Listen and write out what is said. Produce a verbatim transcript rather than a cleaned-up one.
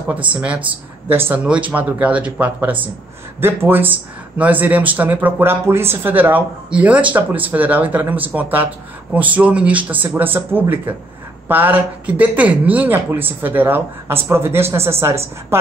Acontecimentos desta noite, madrugada de quatro para cinco. Depois, nós iremos também procurar a Polícia Federal e antes da Polícia Federal entraremos em contato com o senhor ministro da Segurança Pública para que determine à Polícia Federal as providências necessárias para